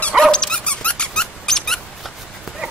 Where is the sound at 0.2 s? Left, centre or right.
Centre.